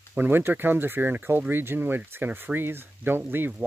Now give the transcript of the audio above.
When winter comes, if you're in a cold region where it's going to freeze, don't leave